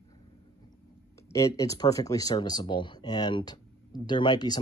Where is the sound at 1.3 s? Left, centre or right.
Centre.